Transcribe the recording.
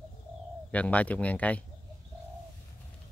Gần 30.000 cây.